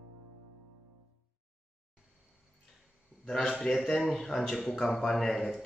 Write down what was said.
Dragi prieteni, a început campania electorală.